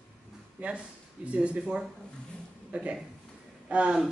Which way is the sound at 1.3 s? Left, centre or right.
Centre.